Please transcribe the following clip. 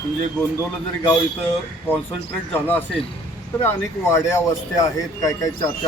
म्हणजे गोंदवले जरी गाव इथं कॉन्सन्ट्रेट झालं असेल तर अनेक वाड्या वस्त्या आहेत, काय काय चार चार.